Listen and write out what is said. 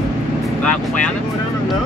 Tá acompanhada? Segurando, não.